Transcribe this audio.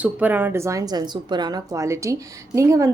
சூப்பரான designs and சூப்பரான quality. நீங்கள் வந்து.